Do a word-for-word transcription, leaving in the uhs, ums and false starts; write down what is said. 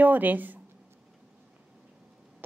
ようです。